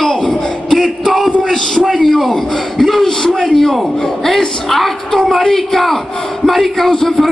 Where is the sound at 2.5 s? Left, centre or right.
Centre.